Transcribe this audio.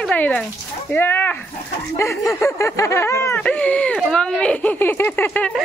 नाही रंग या. मम्मी.